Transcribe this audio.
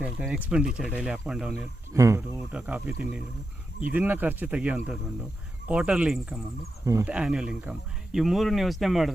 Expenditure daily up and down ಇರ್ಬೋದು, ಊಟ, coffee, ತಿಂಡಿ ಇರ್ಬೋದು, ಇದನ್ನು ಖರ್ಚು ತೆಗೆಯುವಂಥದ್ದು ಒಂದು, ಕ್ವಾರ್ಟರ್ಲಿ ಇನ್ಕಮ್ ಒಂದು, ಮತ್ತು ಆ್ಯನ್ಯುವಲ್ ಇನ್ಕಮ್. ಈ ಮೂರನ್ನು ಯೋಚನೆ ಮಾಡಿದಾಗ.